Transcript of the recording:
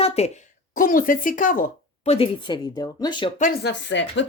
Кому це цікаво, подивіться відео. Ну що, перш за все, ви